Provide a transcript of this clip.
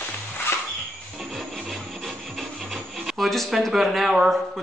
Well, I just spent about an hour with